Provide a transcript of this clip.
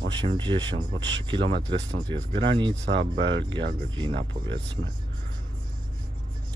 80, bo 3 km stąd jest granica, Belgia, godzina powiedzmy.